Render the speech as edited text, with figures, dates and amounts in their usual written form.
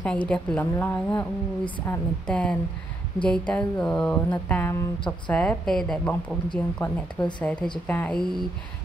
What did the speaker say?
ថ្ងៃរះព្រលឹមឡើងអូយស្អាតមែនតែននិយាយទៅនៅតាមស្រុកស្រែពេលដែលបងប្អូនយើងគាត់អ្នកធ្វើស្រែធ្វើចម្ការអី។